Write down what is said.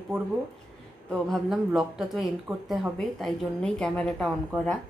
পড়বো। তো ভাবলাম ব্লগটা তো এন্ড করতে হবে, তাই জন্যই ক্যামেরাটা অন করা।